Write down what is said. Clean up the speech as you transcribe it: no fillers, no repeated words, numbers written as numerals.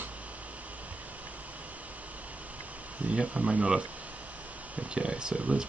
Yep, I may not have. Okay, so let's